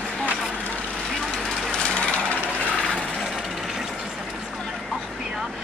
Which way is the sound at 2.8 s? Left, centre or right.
Centre.